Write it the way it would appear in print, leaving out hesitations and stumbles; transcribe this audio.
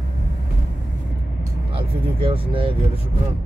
الفيديو كيوصل النهاية ديالو، شكرا.